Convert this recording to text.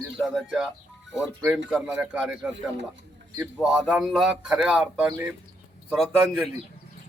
दादाच्या वर प्रेम करणाऱ्या कार्यकर्त्यांना की दादांना खऱ्या अर्थाने श्रद्धांजली.